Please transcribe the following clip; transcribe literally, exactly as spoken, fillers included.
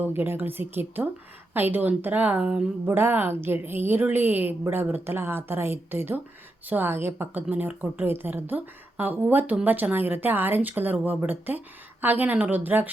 ಗಿಡಗಳು ಸಿಕ್ಕಿತ್ತು. ಇದು ಒಂಥರ ಬುಡ ಗಿ ಈರುಳ್ಳಿ ಬುಡ ಬರುತ್ತಲ್ಲ, ಆ ಥರ ಇತ್ತು ಇದು. ಸೊ ಹಾಗೆ ಪಕ್ಕದ ಮನೆಯವ್ರು ಕೊಟ್ಟರು ಈ ಥರದ್ದು. ಹೂವು ತುಂಬ ಚೆನ್ನಾಗಿರುತ್ತೆ, ಆರೆಂಜ್ ಕಲರ್ ಹೂವು ಬಿಡುತ್ತೆ. ಹಾಗೆ ನಾನು ರುದ್ರಾಕ್ಷಿ.